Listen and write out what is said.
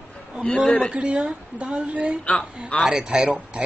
अम्मा मकड़ियाँ डाल रे। अरे ठहरो।